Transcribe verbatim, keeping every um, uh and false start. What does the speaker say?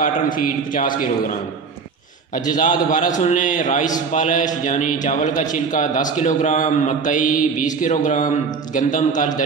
Cotton feed पचास kilogram. अज्जा दोबारा सुन लें। राइस पॉलिश यानी चावल का छिलका दस किलोग्राम, मकई बीस किलोग्राम, गंदम का।